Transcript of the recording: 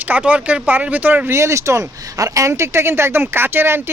কাটওয়ার্কের পাড়ের ভিতরে real stone, আর অ্যান্টিকটা কিন্তু একদম কাচের অ্যান্টিক।